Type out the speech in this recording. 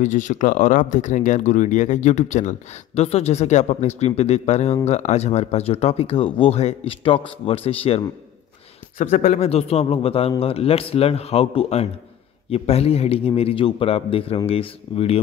विजय शुक्ला और आप देख रहे हैं ज्ञान गुरु इंडिया का यूट्यूब चैनल। दोस्तों, जैसा कि आप अपने स्क्रीन पे देख पा रहे होंगे, आज हमारे पास जो टॉपिक है वो है stocks versus share. सबसे पहले मैं दोस्तों आप लोग बताऊंगा let's learn how to earn. ये पहली हेडिंग है मेरी जो ऊपर आप देख रहे होंगे इस वीडियो।